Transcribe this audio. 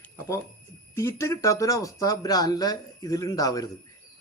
അപ്പോൾ തീറ്റ കിട്ടാത്തൊരവസ്ഥ ബ്രാനിലെ ഇതിലുണ്ടാവരുത്.